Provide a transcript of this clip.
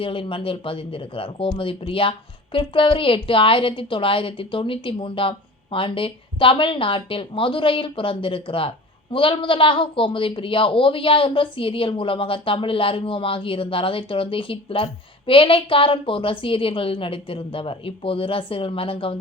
மனதில் பதிந்திருக்கிறார். கோமதி பிரியா பிப்ரவரி 8, 1993ஆம் ஆண்டு தமிழ்நாட்டில் மதுரையில் பிறந்திருக்கிறார். முதல் முதலாக கோமதி பிரியா ஓவியா என்ற சீரியல் மூலமாக தமிழில் அறிமுகமாகி இருந்தார். அதைத் தொடர்ந்து ஹிட்லர், வேலைக்காரன் போன்ற சீரியல்களில் நடித்திருந்தவர். இப்போது ரசிகர்கள் மனம் கவர்ந்த.